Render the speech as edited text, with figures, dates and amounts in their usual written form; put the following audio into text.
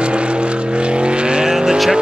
And the check.